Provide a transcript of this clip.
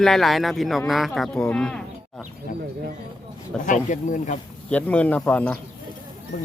หลายๆนะพี่นกนะครับผม ผสม 70,000ครับ 70,000นะพอนะ